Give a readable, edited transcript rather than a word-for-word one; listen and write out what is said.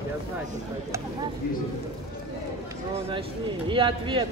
Я знаю, что пойдет. Ну, начни. И ответ.